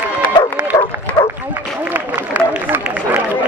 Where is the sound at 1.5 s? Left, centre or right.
Right.